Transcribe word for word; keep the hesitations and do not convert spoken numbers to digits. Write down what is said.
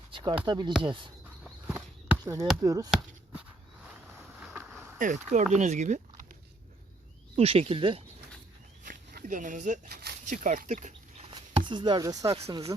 Çıkartabileceğiz. Şöyle yapıyoruz. Evet, gördüğünüz gibi bu şekilde fidanımızı çıkarttık. Sizler de saksınızın